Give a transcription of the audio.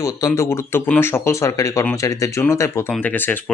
অত্যন্ত গুরুত্বপূর্ণ সকল সরকারি কর্মচারীদের জন্য, তাই প্রথম থেকে শেষ।